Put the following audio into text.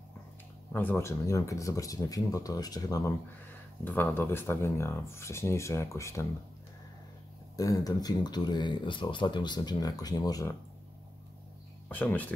Ale zobaczymy. Nie wiem, kiedy zobaczycie ten film, bo to jeszcze chyba mam dwa do wystawienia wcześniejsze. Jakoś ten film, który został ostatnio udostępniony, jakoś nie może osiągnąć tych.